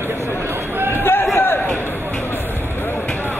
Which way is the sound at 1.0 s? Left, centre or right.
Left.